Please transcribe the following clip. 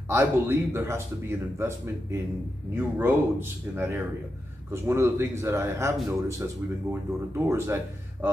I believe there has to be an investment in new roads in that area, because one of the things that I have noticed as we've been going door to door is that